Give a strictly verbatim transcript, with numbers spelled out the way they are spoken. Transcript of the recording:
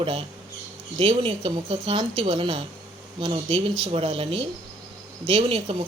కూడా దేవుని యొక్క ముఖకాంతి వలన మనం దీవించబడాలని, దేవుని యొక్క ముఖ.